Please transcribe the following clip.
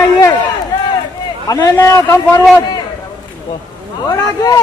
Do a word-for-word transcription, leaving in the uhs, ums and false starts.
आइए। Ananya, come forward.